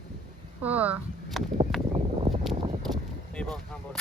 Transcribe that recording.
ஓ. நீ போ, நான் போறேன்.